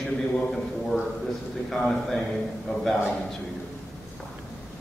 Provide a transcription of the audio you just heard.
Should be looking for. This is the kind of thing of value to you.